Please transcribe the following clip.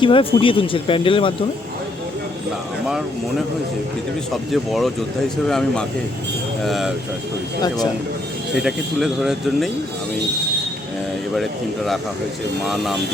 কিভাবে ফুটিয়ে তুলছেন প্যান্ডেলের মাধ্যমে? না, আমার মনে হয়েছে পৃথিবীর সবচেয়ে বড় যোদ্ধা হিসেবে আমি মাকে চয়েস করেছি এবং সেটাকে তুলে ধরার জন্যেই আমি এবারে থিমটা রাখা হয়েছে মা নাম।